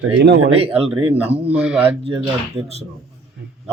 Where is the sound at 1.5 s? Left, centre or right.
Centre.